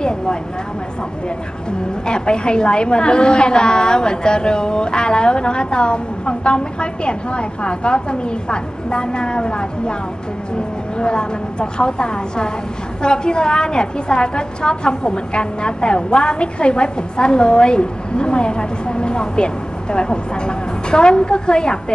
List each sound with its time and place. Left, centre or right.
0.0 s a sound: left
2.0 s a woman's voice: left
11.0 s a woman's voice: left